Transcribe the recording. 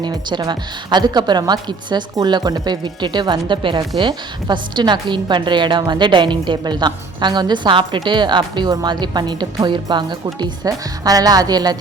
வச்சிருவேன். அதுக்கப்புறமா கிட்ஸை ஸ்கூலில் கொண்டு போய் விட்டுட்டு வந்த பிறகு ஃபஸ்ட்டு நான் க்ளீன் பண்ணுற இடம் வந்து டைனிங் டேபிள் தான். அங்கே வந்து சாப்பிட்டுட்டு அப்படி ஒரு மாதிரி பண்ணிட்டு போயிருப்பாங்க குட்டீஸு. அதனால் அது எல்லாத்தையும்.